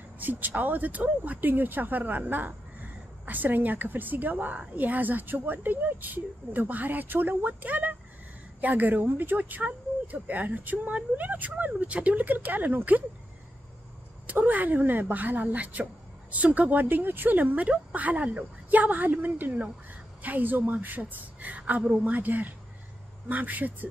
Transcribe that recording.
ሲጫወት ጥሩ ጓደኞች አፈራና 10ኛ ክፍል ሲገባ የያዛቸው ጓደኞች እንደ ባህሪያቸው ለወጥ ያለ፣ የሀገሬውም ልጆች አሉ፣ ኢትዮጵያውያኖችም አሉ፣ ሌሎችም አሉ። ብቻ ድብልቅልቅ ያለ ነው። ግን ጥሩ ያልሆነ ባህል አላቸው። እሱም ከጓደኞቹ የለመደው ባህል አለው። ያ ባህል ምንድን ነው? ተያይዞ ማምሸት፣ አብሮ ማደር፣ ማምሸት።